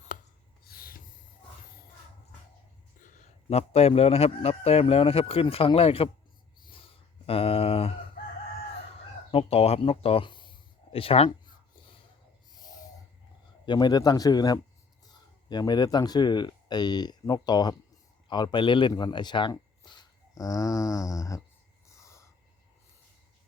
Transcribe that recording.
นับแต้มแล้วนะครับ นับแต้มแล้วนะครับ ขึ้นครั้งแรกครับ นกต่อครับ นกต่อ ไอ้ช้าง ยังไม่ได้ตั้งชื่อนะครับ ยังไม่ได้ตั้งชื่อ ไอ้นกต่อครับ เอาไปเล่นๆก่อนไอ้ช้าง ครับ